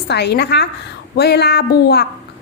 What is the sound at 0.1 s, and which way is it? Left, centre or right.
A woman's voice, left.